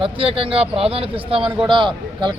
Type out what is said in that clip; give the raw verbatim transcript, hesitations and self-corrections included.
ప్రత్యేకంగా ప్రాధాన్యత ఇస్తామని కూడా కలెక్టర్.